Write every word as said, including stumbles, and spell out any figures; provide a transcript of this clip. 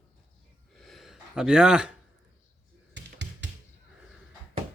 아비야.